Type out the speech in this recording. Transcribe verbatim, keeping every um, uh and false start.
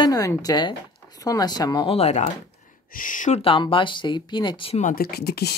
Önce son aşama olarak şuradan başlayıp yine çima dikiş.